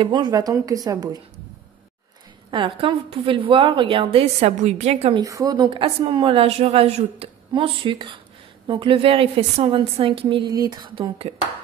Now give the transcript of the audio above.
C'est bon, je vais attendre que ça bouille. Alors, comme vous pouvez le voir, regardez, ça bouille bien comme il faut. Donc, à ce moment-là, je rajoute mon sucre. Donc, le verre, il fait 125 ml. Donc,